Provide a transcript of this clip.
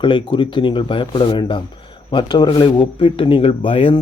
குறித்து நீங்கள் பயப்பட வேண்டாம். மற்றவர்களை ஒப்பிட்டு நீங்கள் பயந்து.